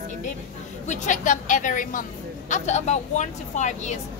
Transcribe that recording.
In deep. We check them every month. After about 1 to 5 years,